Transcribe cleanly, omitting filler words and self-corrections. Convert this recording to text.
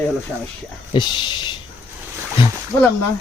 হলো সমস্যা। ইস। বললাম না।